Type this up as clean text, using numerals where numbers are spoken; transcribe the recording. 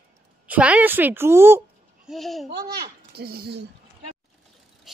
全是水珠。这是。